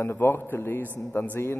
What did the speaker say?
Worte lesen, dann sehen